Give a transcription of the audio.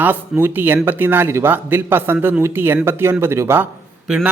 184 രൂപ, ദിൽ പസന്ത് 189 രൂപ.